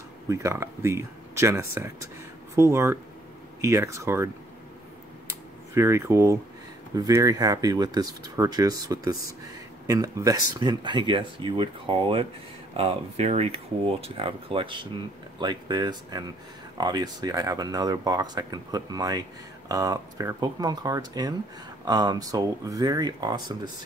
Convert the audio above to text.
We got the Genesect Full Art EX card. Very cool. Very happy with this purchase, with this investment, I guess you would call it. Very cool to have a collection like this, and obviously I have another box I can put my spare Pokemon cards in. So very awesome to see.